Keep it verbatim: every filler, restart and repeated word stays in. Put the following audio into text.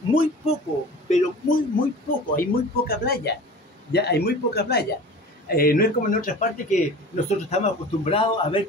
Muy poco, pero muy, muy poco. Hay muy poca playa. Ya hay muy poca playa. Eh, no es como en otras partes que nosotros estamos acostumbrados a ver.